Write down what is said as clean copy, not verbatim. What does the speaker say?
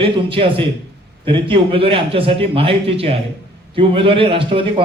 तुमची असेल तरी ती उमेदवारी आमच्यासाठी महायुतीची आहे. ती उमेदवारी राष्ट्रवादी.